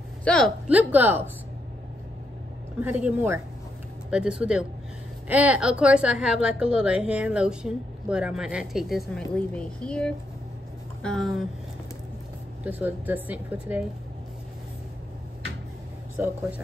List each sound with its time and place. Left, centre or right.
0.2 s a woman's voice: centre
2.8 s a woman's voice: centre
12.6 s speech: centre
16.2 s speech: centre